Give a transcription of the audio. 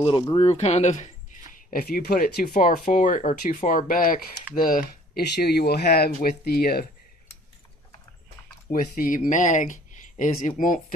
Little groove kind of. If you put it too far forward or too far back, the issue you will have with the mag is it won't fit.